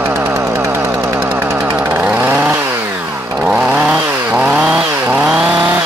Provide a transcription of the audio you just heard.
(no speech)